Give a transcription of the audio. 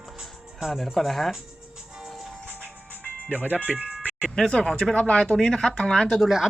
เดี๋ยวก่อนนะฮะ เดี๋ยวเขาจะปิด ในส่วนของ GPS ออฟไลน์ตัวนี้นะครับ ทางร้านจะดูแลอัป